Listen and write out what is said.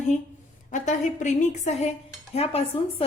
नाही. आता हे प्रीमिक्स आहे, ह्यापासून.